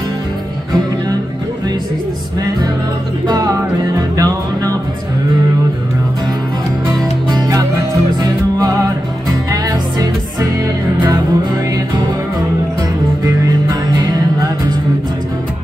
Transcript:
Coconut replaces the smell of the bar, and I don't know if it's her or the rum. Got my toes in the water, ass in the sand, I worry in the world, a cold beer in my hand, life is good today.